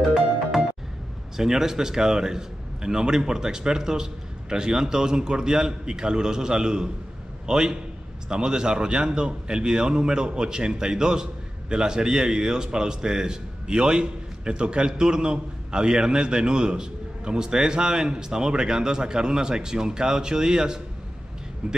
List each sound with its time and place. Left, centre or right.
0.0 s music: centre
1.3 s a man's voice: centre